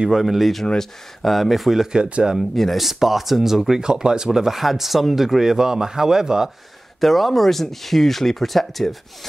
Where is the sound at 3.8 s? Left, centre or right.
Centre.